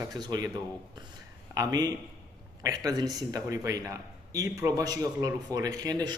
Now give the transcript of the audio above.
Success করিয়া দেউক। আমি একটা জিনিস চিন্তা করি পাই না, ই প্রবাসী অকলর উপরে কেনে।